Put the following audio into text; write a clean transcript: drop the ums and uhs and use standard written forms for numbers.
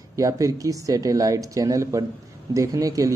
या फिर किस सैटेलाइट चैनल पर देखने के लिए।